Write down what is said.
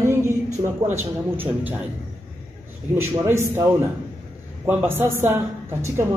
Nyingi tunakuwa na changamoto ya mitaji, lakini Mheshimiwa Rais kaona kwamba sasa katika